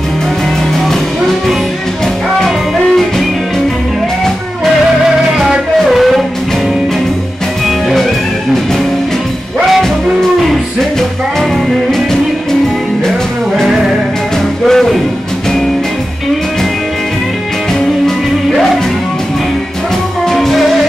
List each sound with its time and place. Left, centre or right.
5.4 s music: centre
7.6 s music: centre
10.4 s music: centre
14.7 s music: centre
20.2 s music: centre